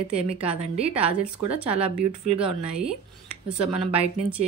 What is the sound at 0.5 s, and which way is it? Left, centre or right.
Speech, right.